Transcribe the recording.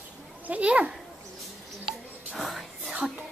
Yeah. Oh, it's hot.